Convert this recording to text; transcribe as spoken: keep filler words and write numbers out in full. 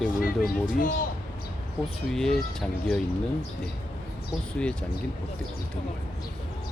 롯데월드몰이 호수에 잠겨 있는, 네, 호수에 잠긴 롯데월드몰.